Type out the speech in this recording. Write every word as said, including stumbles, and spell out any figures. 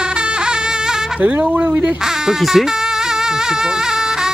T'as vu là-haut, là où il est? Je sais pas qui c'est. Je sais pas.